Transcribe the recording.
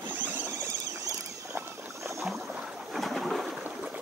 (no speech)